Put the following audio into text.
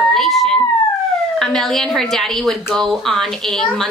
Amelia and her daddy would go on a